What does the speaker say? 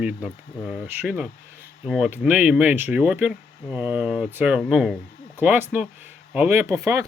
Мідна шина. От, в неї менший опір. Це, ну, класно, але по факту.